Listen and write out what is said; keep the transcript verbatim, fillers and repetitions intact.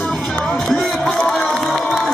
Les.